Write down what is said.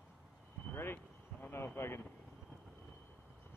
Ready? I don't know if I can.